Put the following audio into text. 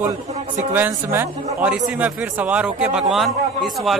Sequence में, और इसी में फिर सवार होके भगवान इस वाले।